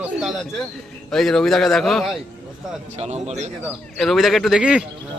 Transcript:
ওই যে রবিদাকে দেখো, রবিদাকে একটু দেখি।